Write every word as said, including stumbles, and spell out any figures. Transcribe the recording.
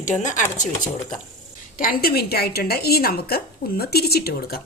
ഒന്ന് അടച്ചു വെച്ച് കൊടുക്കാം. രണ്ട് മിനിറ്റ് ആയിട്ടുണ്ട്. ഇനി നമുക്ക് ഒന്ന് തിരിച്ചിട്ട് കൊടുക്കാം.